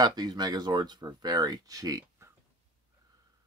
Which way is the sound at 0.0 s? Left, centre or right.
Right.